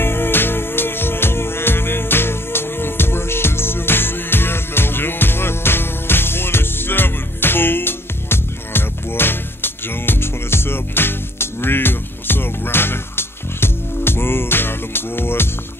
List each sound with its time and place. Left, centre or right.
0.0 s music: left